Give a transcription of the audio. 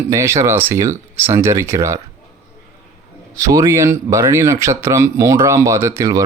மேஷராசியில் சஞ்சரிக்கிறார். சூரியன் பரணி நட்சத்திரம் 3ஆம் பாதத்தில்.